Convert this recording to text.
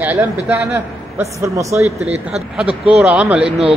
الاعلام بتاعنا بس في المصايب تلاقي اتحاد الكورة عمل انه.